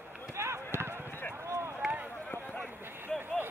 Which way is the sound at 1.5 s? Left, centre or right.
Right.